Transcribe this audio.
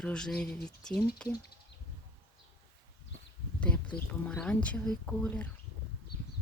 Рожеві відтінки, теплий помаранчевий колір.